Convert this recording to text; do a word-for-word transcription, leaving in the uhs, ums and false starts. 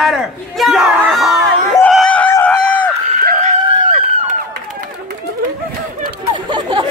Your heart!